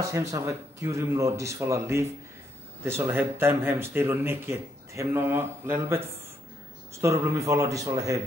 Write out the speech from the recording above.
Hem save kiurim lo disfala lif, disfala herb taem hem stay lo naked. Hem no lelebet stori blo mifala lo disfala herb.